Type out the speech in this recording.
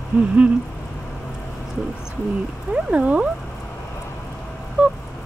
So sweet. Hello. Oh.